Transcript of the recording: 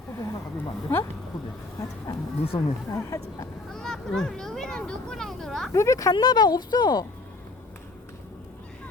포도 하나 가져오면 안 돼? 어? 포도. 하지 마. 눈성에. 아, 하지 마. 엄마, 그럼 루비는 누구랑 놀아? 루비 갔나봐. 없어.